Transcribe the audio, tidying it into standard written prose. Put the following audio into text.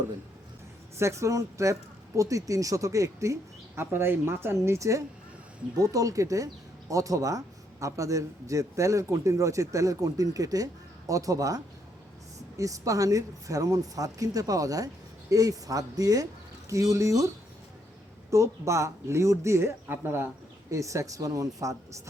করবেন। Sex pheromone trap প্রতি 3 শতকে একটি। আপনারা এই মাচার নিচে বোতল কেটে অথবা আপনাদের যে তেলের কন্টিন রয়েছে তেলের কন্টিন কেটে অথবা ইস্পাহানির ফেরোমন ফাঁদ কিনতে পাওয়া যায়, এই ফাঁদ দিয়ে কিউলিউর টোপ বা লিউর দিয়ে আপনারা এই সেক্স ফেরোমন ফাঁদ।